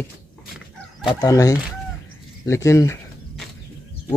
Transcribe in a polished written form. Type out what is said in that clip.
पता नहीं, लेकिन।